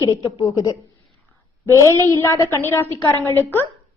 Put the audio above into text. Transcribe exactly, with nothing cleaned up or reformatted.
கிடைக்க போகுது. வேலை இல்லாத கன்னிராசிக்காரங்களுக்கு.